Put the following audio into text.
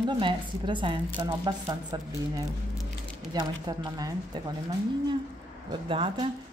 Me si presentano abbastanza bene. Vediamo internamente con le manine, guardate.